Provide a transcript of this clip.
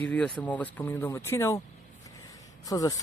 Živijo samo v spominu domačinov, so.